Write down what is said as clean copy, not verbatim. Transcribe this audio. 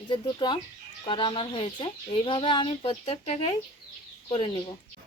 যে দুটো করা আমার হয়েছে, এইভাবে আমি প্রত্যেকটাকেই করে নেব।